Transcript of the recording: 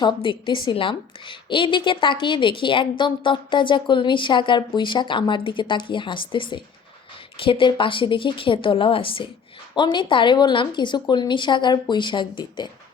সব দেখতেছিলাম। এইদিকে তাকিয়ে দেখি একদম তরতাজা কলমি শাক আর পুঁই শাক আমার দিকে তাকিয়ে হাসতেছে। ক্ষেতের পাশে দেখি ক্ষেতলাও আছে। অমনি তারে বললাম কিছু কলমি শাক আর পুঁই শাক দিতে।